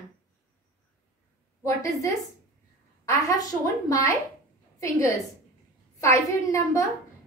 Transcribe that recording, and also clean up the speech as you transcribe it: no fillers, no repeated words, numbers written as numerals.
What is this? I have shown my fingers. 5 in number.